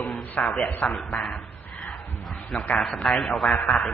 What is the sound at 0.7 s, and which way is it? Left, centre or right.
Speech, left.